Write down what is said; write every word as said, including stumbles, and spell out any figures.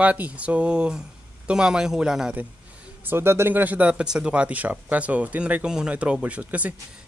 Ducati. So, tumama yung hula natin. So, dadaling ko na siya dapat sa Ducati shop. Kaso, tinry ko muna i-troubleshoot kasi.